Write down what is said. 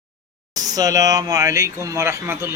আসসালামু আলাইকুম রহমতুল্লাহ।